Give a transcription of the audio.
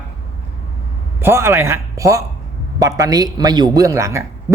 เพราะอะไรฮะ เพราะปัตตานีมาอยู่เบื้องหลังอะ